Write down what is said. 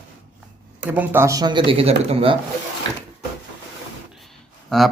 এবং তার সঙ্গে দেখে যাবে তোমরা।